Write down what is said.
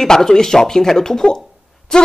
以把它作为小平台的突破。这个。